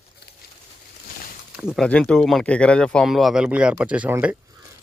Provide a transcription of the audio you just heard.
Present మన కేకేరాజా ఫామ్లో అవైలబుల్గా ఏర్పాటు చేసామండి.